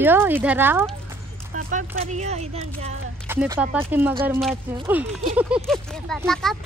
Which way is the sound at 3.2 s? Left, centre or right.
Centre.